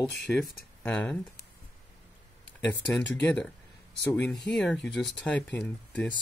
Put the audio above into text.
Shift and F10 together. So in here you just type in this.